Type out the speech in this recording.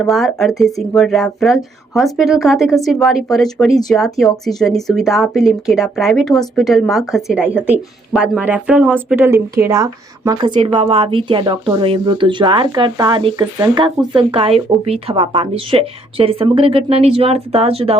સારવાર અર્થે Singvad referral hospital ખાતે ખસેડવાની ફરજ પડી, જ્યાંથી ઓક્સિજનની સુવિધા આપી લીમખેડા પ્રાઇવેટ હોસ્પિટલમાં ખસેડાઈ હતી. બાદમાં રેફરલ હોસ્પિટલ લીમખેડામાં ખસેડવામાં આવી, ત્યાં ડોક્ટરોએ મૃત જાહેર કરતા અનેક શંકા કુશંકાએ ઊભી થવા પામી છે. જ્યારે સમગ્ર ઘટનાની જાણ થતાં જ.